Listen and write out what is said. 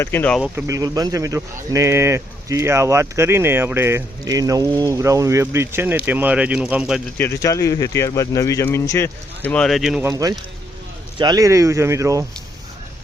કરીએ તો આ વખતે બિલકુલ બંધ છે મિત્રો. ને જે આ વાત કરીને આપણે એ નવું ગ્રાઉન્ડ વેબ્રિજ છે ને, તેમાં હરાજીનું કામકાજ અત્યારે ચાલી રહ્યું છે. ત્યારબાદ નવી જમીન છે, તેમાં હરાજીનું કામકાજ ચાલી રહ્યું છે મિત્રો.